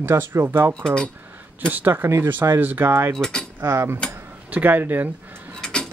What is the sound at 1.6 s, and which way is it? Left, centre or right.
Speech, right.